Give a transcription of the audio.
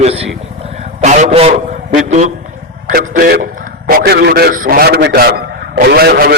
বেশি। তার উপর বিদ্যুৎ ক্ষেত্রে পকেট লোডের স্মার্ট মিটার অন্যায়ভাবে।